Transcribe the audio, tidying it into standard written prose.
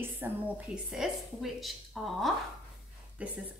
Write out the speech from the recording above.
Some more pieces, which are, this is